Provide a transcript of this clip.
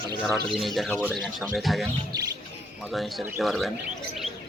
আপনাদেরকে আরো একটা জিনিস দেখাবো, দেখেন, সঙ্গে থাকেন, মজা জিনিসটা দেখতে পারবেন।